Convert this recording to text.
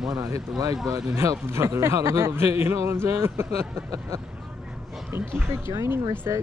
Why not hit the like button and help a brother out a little bit, you know what I'm saying? Thank you for joining. We're so